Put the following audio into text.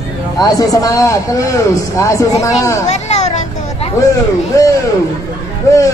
Kasih semangat terus, kasih semangat. Orang tua. Woi, woi, woi.